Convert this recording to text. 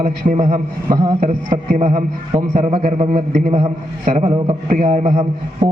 లక్ష్మీమహం మహాసరస్వత్యమహం ఓం సర్వగర్వవివర్ధినిమహం సర్వలోకప్రియాయమహం.